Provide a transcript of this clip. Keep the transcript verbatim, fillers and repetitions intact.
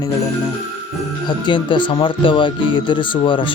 ಅತ್ಯಂತ ಸಮರ್ಥವಾಗಿ ಎದುರಿಸುವ.